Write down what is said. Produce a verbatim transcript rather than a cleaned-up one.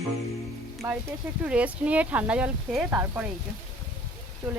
বাড়িতে এসে একটু রেস্ট নিয়ে ঠান্ডা জল খেয়ে তারপরে এই যে চলে।